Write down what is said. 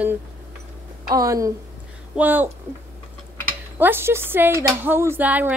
On, well, let's just say the hose that I ran.